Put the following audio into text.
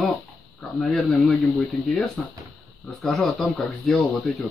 Но, наверное, многим будет интересно. Расскажу о том, как сделал вот эти вот.